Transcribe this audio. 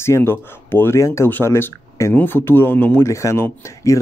Podrían causarles en un futuro no muy lejano.